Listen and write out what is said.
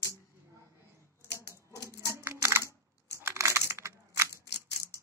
(no speech)